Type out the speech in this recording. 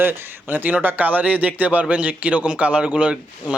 মানে তিনোটা কালারই দেখতে পারবেন যে কীরকম কালারগুলোর।